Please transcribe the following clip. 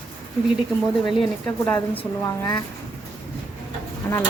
இடி இடிக்கும் போது வெளியே நிற்கக்கூடாதுன்னு சொல்லுவாங்க. ஆனால்.